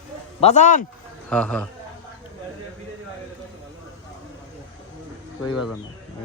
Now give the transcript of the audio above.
বাজান। হ্যাঁ হ্যাঁ, কই বাজান?